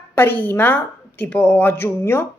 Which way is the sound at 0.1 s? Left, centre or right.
Left.